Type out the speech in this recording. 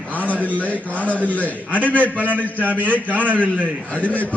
காணவில்லை, காணவில்லை. அடிமை பழனிசாமியை காணவில்லை. அடிமை.